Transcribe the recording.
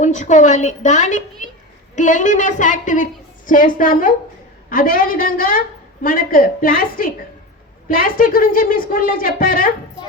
ఉంచుకోవాలి. దానికి cleanliness activities చేస్తాము. అదేవిధంగా మనకు ప్లాస్టిక్ గురించి మీ స్కూల్లో చెప్పారా?